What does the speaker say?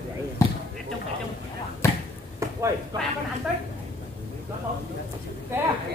Ôi, có em có anh.